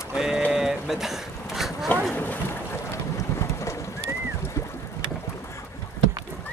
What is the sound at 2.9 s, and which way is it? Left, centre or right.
Boat, left.